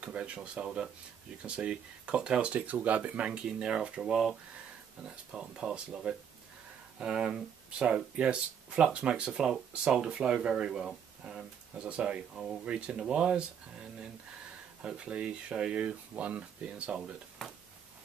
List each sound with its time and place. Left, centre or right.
0.0 s speech: centre
3.3 s speech: centre
17.4 s speech: centre